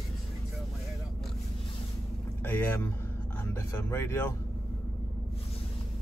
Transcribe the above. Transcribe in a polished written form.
AM and FM radio.